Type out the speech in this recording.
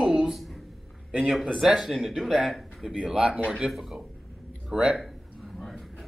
Tools in your possession to do that, it'd be a lot more difficult. Correct? Right.